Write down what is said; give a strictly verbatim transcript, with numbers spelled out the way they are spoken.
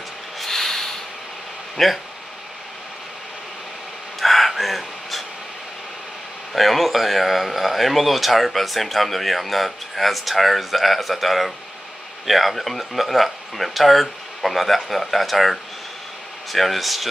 Yeah. Ah, man. I am, uh, yeah, I am a little tired, but at the same time, though, yeah, I'm not as tired as, as I thought I. Yeah, I'm, I'm, I'm not, not. I mean, I'm tired, but I'm not that, not that tired. See, I'm just, just.